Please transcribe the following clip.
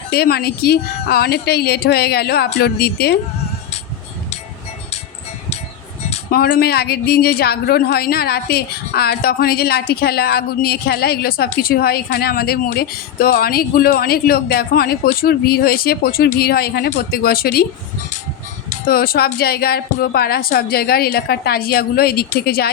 মানে কি অনেকটাই লেট হয়ে গেল আপলোড দিতে। মহরমের আগের দিন যে জাগরণ হয় না রাতে, আর তখন এই যে লাঠি খেলা, আগুন নিয়ে খেলা, এগুলো সব কিছু হয় এখানে আমাদের মোড়ে। তো অনেক লোক দেখো, অনেক প্রচুর ভিড় হয়েছে, প্রচুর ভিড় হয় এখানে প্রত্যেক বছরই। তো সব জায়গার পুরো পাড়া, সব জায়গার এলাকার তাজিয়াগুলো এদিক থেকে যায়।